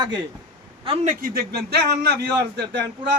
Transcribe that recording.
আগে। আপনি কি দেখবেন? দেখেন না ভিউয়ার্সদের, দেখেন পুরা।